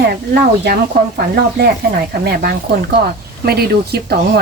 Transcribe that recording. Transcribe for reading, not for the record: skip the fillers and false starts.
เล่าย้ำความฝันรอบแรกให้หน่อยค่ะแม่บางคนก็ไม่ได้ดูคลิปต่องวด